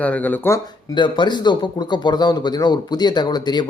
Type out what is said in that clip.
இந்த பரிசு தொகுப்பை கொடுக்க போகிறதா வந்து பார்த்தீங்கன்னா ஒரு புதிய தகவலை தெரிய.